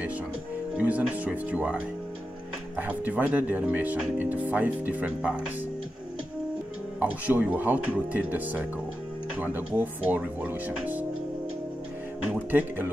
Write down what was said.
Using SwiftUI. I have divided the animation into 5 different parts. I'll show you how to rotate the circle to undergo 4 revolutions. We will take a look.